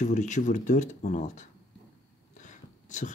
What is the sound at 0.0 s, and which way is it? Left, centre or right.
Speech, left.